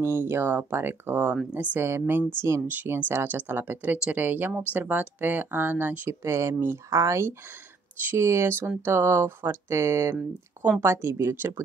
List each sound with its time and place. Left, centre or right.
0.0 s speech: right
1.5 s speech: right
1.8 s speech: right